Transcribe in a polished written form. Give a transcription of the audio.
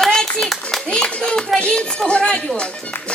Речі, диктор українського радіо.